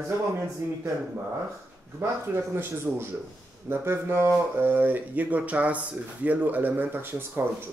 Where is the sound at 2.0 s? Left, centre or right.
Right.